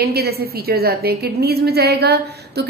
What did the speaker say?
के जैसे फीचर्स आते हैं। किडनीज में जाएगा तो।